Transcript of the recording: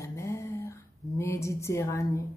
La mer Méditerranée.